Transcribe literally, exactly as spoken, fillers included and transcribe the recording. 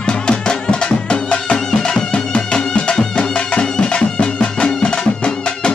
(no speech)